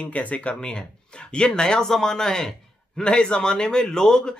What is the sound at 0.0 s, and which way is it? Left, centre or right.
Speech, left.